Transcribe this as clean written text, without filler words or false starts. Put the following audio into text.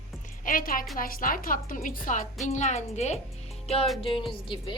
Evet arkadaşlar, tatlım 3 saat dinlendi. Gördüğünüz gibi.